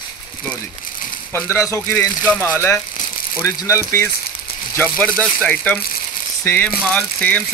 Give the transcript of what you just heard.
लो जी, 1500 की रेंज का माल है, ओरिजिनल पीस, जबरदस्त आइटम, सेम माल सेम।